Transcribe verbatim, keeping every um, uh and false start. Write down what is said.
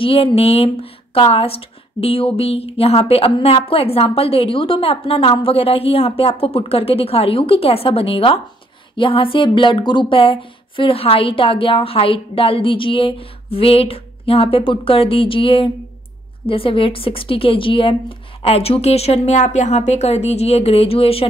Name, cast, D O B. यहाँ पे अब मैं आपको एग्जांपल दे रही हूँ तो मैं अपना नाम वगैरह ही यहाँ पे आपको पुट करके दिखा रही हूँ कि कैसा बनेगा। यहाँ से ब्लड ग्रुप है, फिर हाइट आ गया, हाइट डाल दीजिए, वेट यहाँ पे पुट कर दीजिए, जैसे वेट सिक्सटी के जी है। एजुकेशन में आप यहाँ पे कर दीजिए ग्रेजुएशन।